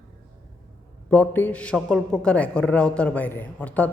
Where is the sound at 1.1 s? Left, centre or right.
Centre.